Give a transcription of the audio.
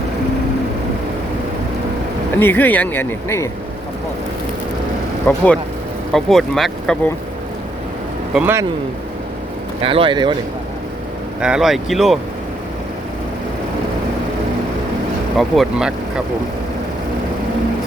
อันนี้คือหยังเนี่ยนี่ ข้าวโพด ข้าวโพด ข้าวโพดหมักครับผม ประมาณ 500 ได้วะนี่ 500 กิโล ข้าวโพดหมักครับผม